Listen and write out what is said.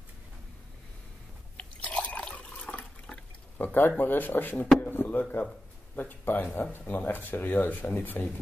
Maar kijk maar eens, als je een keer het geluk hebt dat je pijn hebt, en dan echt serieus en niet van je